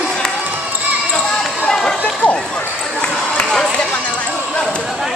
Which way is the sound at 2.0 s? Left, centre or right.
Left.